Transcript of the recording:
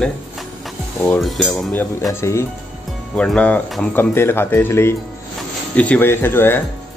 और जो है मम्मी अब ऐसे ही, वरना हम कम तेल खाते हैं इसलिए इसी वजह से जो है।